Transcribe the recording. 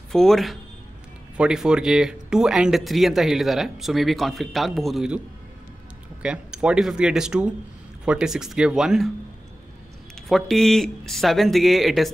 4, 44ಗೆ 2 and 3 ಅಂತ ಹೇಳಿದ್ದಾರೆ. So may be conflict ಆಗಬಹುದು ಇದು. Okay, 45ಗೆ it is 2, 46ಗೆ 1, 47ಗೆ it is.